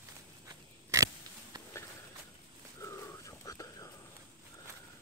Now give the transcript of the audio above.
Çok kötü.